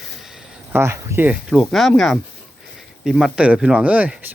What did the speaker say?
โอเค ลูกงามงาม บีฟมาสเตอร์พี่น้องเอ้ย